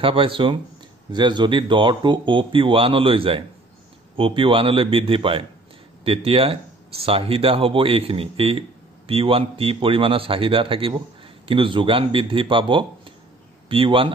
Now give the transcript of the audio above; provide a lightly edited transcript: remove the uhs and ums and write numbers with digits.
দেখা পাইছোঁ যে যদি দৰটো OP1লৈ যায়, OP1লৈ বৃদ্ধি পায়, তেতিয়া চাহিদা হ'ব এইখিনি, এই P1T পৰিমাণৰ চাহিদা থাকিব, কিন্তু যোগান বৃদ্ধি পাব P1।